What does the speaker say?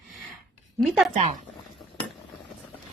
มีแต่จ้ะ